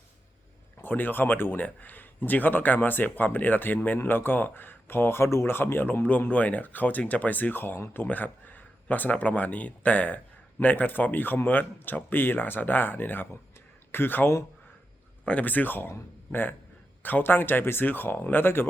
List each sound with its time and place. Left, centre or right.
0.8 s speech: left
15.2 s speech: left